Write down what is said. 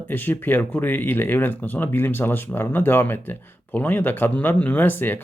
Eşi Pierre Curie ile evlendikten sonra bilimsel çalışmalarına devam etti. Polonya'da kadınların üniversiteye